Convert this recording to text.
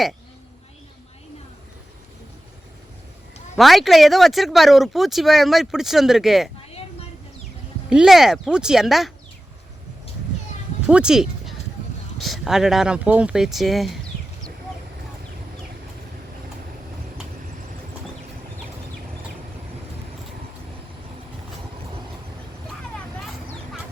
வாய்க்குள்ள ஏதோ வச்சிருக்கு பாரு, ஒரு பூச்சி மாதிரி பிடிச்சிட்டு வந்திருக்கு. இல்லை பூச்சி, அந்த பூச்சி. அடடா, நான் போகும் போயிடுச்சு.